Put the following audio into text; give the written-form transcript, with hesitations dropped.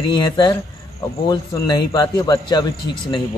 है सर, और बोल सुन नहीं पाती और बच्चा भी ठीक से नहीं बोल।